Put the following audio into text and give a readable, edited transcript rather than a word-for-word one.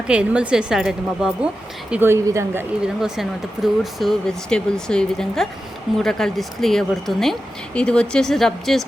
Animals వేసాడండి మా బాబు. ఇగో ఈ విధంగా వస్తాయన్నమాట. ఫ్రూట్స్, వెజిటేబుల్స్, ఈ విధంగా మూడు రకాల డిస్కులు ఇవ్వబడుతున్నాయి. ఇది వచ్చేసి రబ్.